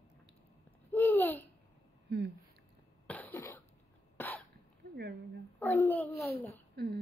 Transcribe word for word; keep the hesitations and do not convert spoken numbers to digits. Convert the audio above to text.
Hmm.